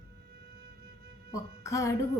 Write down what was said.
ఒక్క అడుగు.